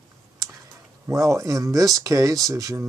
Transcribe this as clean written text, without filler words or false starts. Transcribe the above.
Well, in this case, as you